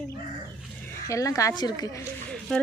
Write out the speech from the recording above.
எல்லாம் காய்ச்சிருக்கு.